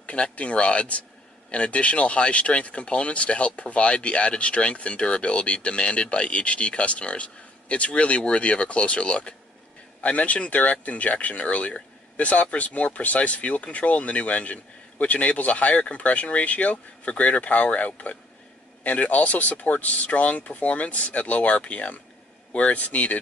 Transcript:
Connecting rods and additional high-strength components to help provide the added strength and durability demanded by HD customers. It's really worthy of a closer look. I mentioned direct injection earlier. This offers more precise fuel control in the new engine, which enables a higher compression ratio for greater power output. And it also supports strong performance at low RPM, where it's needed.